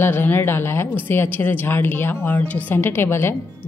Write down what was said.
Runner डाला है उसे अच्छे से झाड़ लिया और जो सेंटर टेबल है।